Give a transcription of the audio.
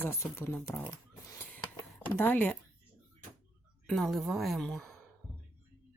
Засобу набрала. Далі наливаємо.